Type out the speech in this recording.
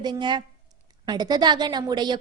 அடுத்ததாக நம்முடைய